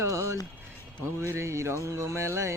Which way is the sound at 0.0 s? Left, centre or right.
Right.